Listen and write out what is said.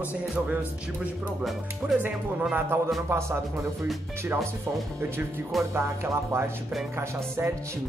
Você resolver os tipos de problema. Por exemplo, no Natal do ano passado, quando eu fui tirar o sifão, eu tive que cortar aquela parte para encaixar certinho.